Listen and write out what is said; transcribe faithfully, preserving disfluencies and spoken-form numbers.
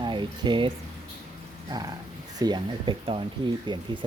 Test เสียงเอฟเฟกตอนที่เปลี่ยน preset.